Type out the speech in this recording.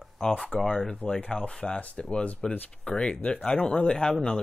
off guard, like how fast it was, but it's great. I don't really have another